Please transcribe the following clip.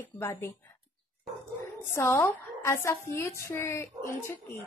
Body. So, as a future educator,